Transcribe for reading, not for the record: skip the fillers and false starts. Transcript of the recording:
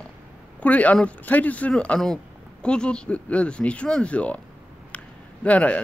これ、対立する、構造がですね、一緒なんですよ。だから、